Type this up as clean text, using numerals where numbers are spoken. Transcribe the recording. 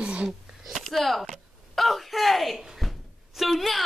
So, okay. So now.